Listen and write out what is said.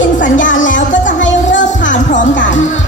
สัญญาณแล้วก็จะให้เริ่มทานพร้อมกัน